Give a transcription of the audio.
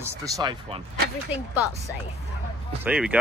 It's the safe one. Everything but safe. So here we go.